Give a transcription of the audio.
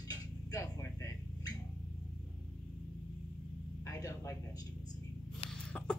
Go for it, babe. I don't like vegetables anymore.